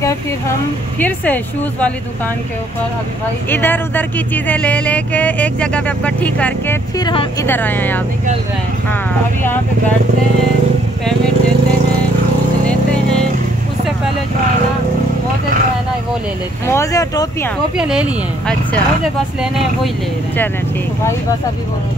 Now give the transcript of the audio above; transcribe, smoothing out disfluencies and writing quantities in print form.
फिर हम फिर से शूज़ वाली दुकान के ऊपर अभी भाई इधर उधर की चीजें ले लेके एक जगह पे इकट्ठी करके फिर हम इधर आए हैं। आप निकल रहे हैं। हाँ। अभी यहाँ पे बैठते हैं, पेमेंट देते हैं, शूज़ लेते हैं। उससे पहले जो है ना मोजे जो है ना वो ले लेते हैं। मोजे और टोपियाँ। टोपियाँ ले लिए हैं। अच्छा। मोजे बस लेने हैं, वही ले रहे हैं। चलें ठीक। तो भाई बस अभी वो।